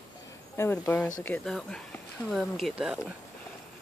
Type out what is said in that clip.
Maybe the birds will get that one. I'll let them get that one.